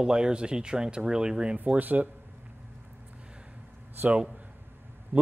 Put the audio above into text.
Layers of heat shrink to really reinforce it. So.